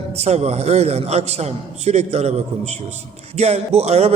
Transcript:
Sabah, öğlen, akşam sürekli araba konuşuyorsun. Gel bu araba.